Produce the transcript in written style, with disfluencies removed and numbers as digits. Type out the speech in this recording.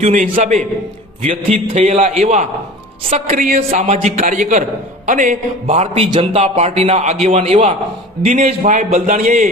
હિસાબે વ્યથિત થયેલા એવા સક્રિય સામાજિક કાર્યકર અને ભારતીય જનતા પાર્ટીના આગેવાન એવા દિનેશભાઈ બલદાણિયાએ.